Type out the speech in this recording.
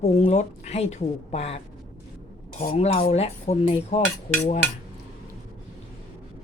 ปรุงรสให้ถูกปาก ของเราและคนในครอบครัว